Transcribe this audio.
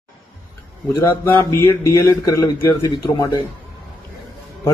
ગુજરાતના B Ed, DElEd કરેલા વિદ્યાર્થી મિત્રો માટે.